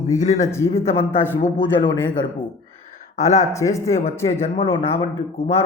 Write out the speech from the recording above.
మిగిలిన జీవితమంతా శివపూజలోనే గడుపు. అలా చేస్తే వచ్చే జన్మలో నా వంటి కుమారుడు.